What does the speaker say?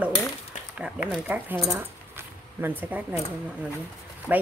Đủ để mình cắt theo đó. Mình sẽ cắt này cho mọi người nha. Bây